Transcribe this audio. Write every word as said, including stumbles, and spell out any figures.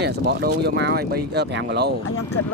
សបកដូងយកមកឲ្យបី ប្រាំគីឡូ ខ្ញុំគិត។